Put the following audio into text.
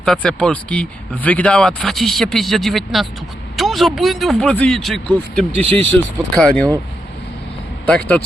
Reprezentacja Polski wygrała 25-19. Dużo błędów Brazylijczyków w tym dzisiejszym spotkaniu. Tak to.